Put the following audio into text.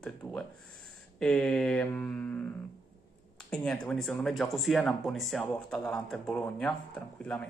E due. E niente, quindi secondo me già così è una buonissima porta Atalanta e Bologna, tranquillamente.